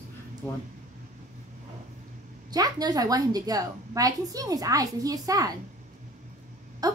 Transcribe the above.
Go on. Jack knows I want him to go, but I can see in his eyes that he is sad.